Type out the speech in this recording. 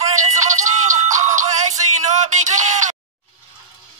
Right here to my feet. I pop an X, you know I be down.